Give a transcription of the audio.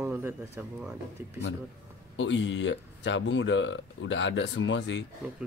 Lu lihat dah cabung ada tipis Mana? Banget. Oh iya, cabung udah ada semua sih. Ini.